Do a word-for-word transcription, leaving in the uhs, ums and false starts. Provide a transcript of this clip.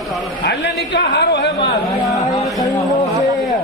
હાલને નીકળા હારો હે માલ.